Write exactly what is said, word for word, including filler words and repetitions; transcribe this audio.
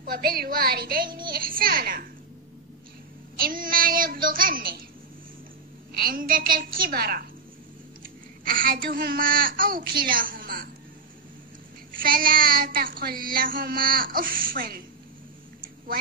وبالوالدين إحسانا، إما يبلغن عندك الكبر أحدهما أو كلاهما فلا تقل لهما أف.